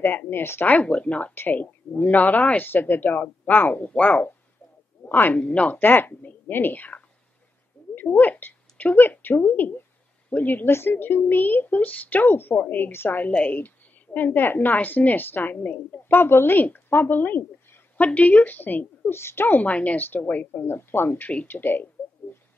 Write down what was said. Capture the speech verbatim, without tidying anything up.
That nest I would not take. Not I, said the dog, bow wow! I'm not that mean, anyhow. To wit, to wit, to wee! Will you listen to me? Who stole four eggs I laid, and that nice nest I made? Bob o' link, bob o' link, what do you think? Who stole my nest away from the plum tree to day?